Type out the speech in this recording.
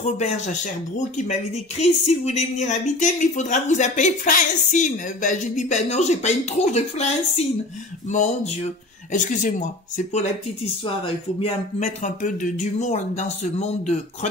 Roberge à Sherbrooke qui m'avait dit, Chris, si vous voulez venir habiter, mais il faudra vous appeler Francine. Ben, j'ai dit, ben non, j'ai pas une tronche de Francine. Mon Dieu. Excusez-moi, c'est pour la petite histoire. Il faut bien mettre un peu d'humour dans ce monde de